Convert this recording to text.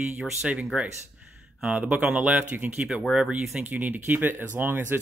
Your saving grace. The book on the left, you can keep it wherever you think you need to keep it, as long as it's